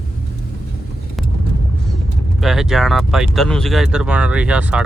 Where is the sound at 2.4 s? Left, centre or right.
Centre.